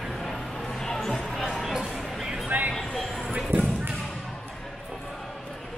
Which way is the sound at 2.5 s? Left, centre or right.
Right.